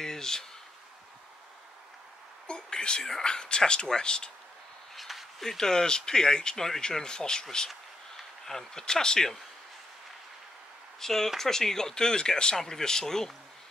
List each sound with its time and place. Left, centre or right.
0.0 s a sound: centre
2.4 s a sound: centre
3.0 s speech: centre
4.9 s speech: centre
8.5 s speech: centre
11.0 s speech: centre